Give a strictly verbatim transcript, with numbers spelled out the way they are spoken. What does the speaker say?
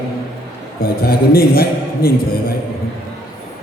ฝ่ายชายก็นิ่งไว้ นิ่งเฉยไว้